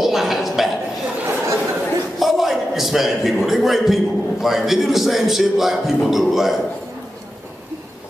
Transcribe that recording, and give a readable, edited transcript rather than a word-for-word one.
Hold my house back. I like Hispanic people. They're great people. Like, they do the same shit black people do. Like,